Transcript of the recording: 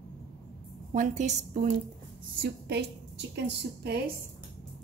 1 teaspoon soup paste, chicken soup paste.